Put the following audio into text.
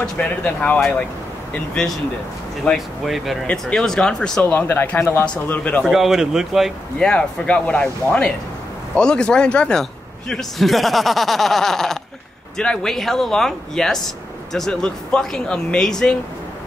Much better than how I envisioned it. It looks way better in person. It was gone for so long that I kind of lost a little bit of hope. Forgot what it looked like? Yeah, I forgot what I wanted. Oh look, it's right-hand drive now. You're stupid. Did I wait hella long? Yes. Does it look fucking amazing?